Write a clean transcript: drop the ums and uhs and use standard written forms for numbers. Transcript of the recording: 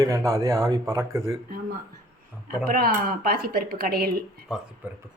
வேண்டாம், அதே ஆவி பறக்குது. ஆமாம். அப்புறம் பாசிப்பருப்பு கடையல். பாசிப்பருப்பு.